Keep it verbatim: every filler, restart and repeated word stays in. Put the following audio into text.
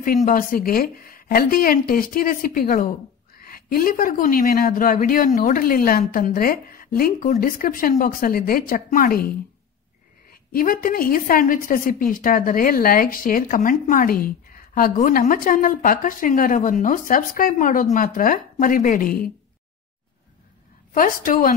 Tiffin ಬಾಕ್ಸಿಗೆ healthy and tasty ರೆಸಿಪಿಗಳು. ಇಲ್ಲಿವರೆಗೂ ನೀವೇನಾದರೂ ಆ ವಿಡಿಯೋ ನೋಡಿರಲಿಲ್ಲ ಅಂತಂದ್ರೆ ಲಿಂಕು ಡಿಸ್ಕ್ರಿಪ್ಷನ್ ಬಾಕ್ಸಲ್ಲಿದೆ, ಚೆಕ್ ಮಾಡಿ. ಇವತ್ತಿನ ಈ ಸ್ಯಾಂಡ್ವಿಚ್ ರೆಸಿಪಿ ಇಷ್ಟ ಆದರೆ like, share, comment ಮಾಡಿ ಹಾಗೂ ನಮ್ಮ ಚಾನಲ್ ಪಾಕಶೃಂಗಾರವನ್ನು ಸಬ್ಸ್ಕ್ರೈಬ್ ಮಾಡೋದು ಮಾತ್ರ ಮರಿಬೇಡಿ. ಫಸ್ಟು.